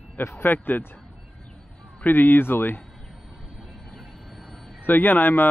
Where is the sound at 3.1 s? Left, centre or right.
Centre.